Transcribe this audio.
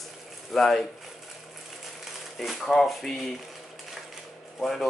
Like a coffee, one of those.